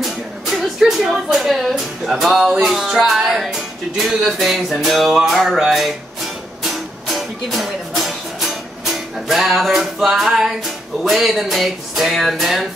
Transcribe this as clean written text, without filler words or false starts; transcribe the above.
Because Trisha was like a... I've always tried to do the things I know are right. You're giving away the money shot. I'd rather fly away than make a stand and